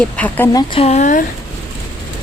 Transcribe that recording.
ก็บผักกันนะคะ